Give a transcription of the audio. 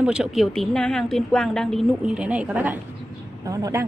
Một chậu kiều tím Na Hang Tuyên Quang đang đi nụ như thế này các bác ạ. Đó, nó đang.